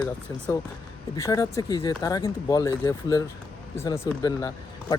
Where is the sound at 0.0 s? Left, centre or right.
Centre.